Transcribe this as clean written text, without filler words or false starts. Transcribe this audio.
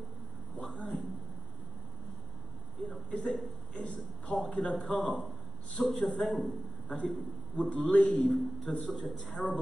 Why? You know, is parking a car such a thing that it would lead to such a terrible